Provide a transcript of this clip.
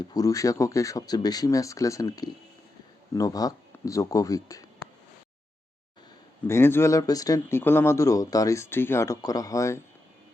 পুরুষ এককে সবচেয়ে বেশি ম্যাচ খেলেছেন কি? নোভাক জোকোভিক। ভেনেজুয়েলার প্রেসিডেন্ট নিকোলা মাদুরো তার স্ত্রীকে আটক করা হয়।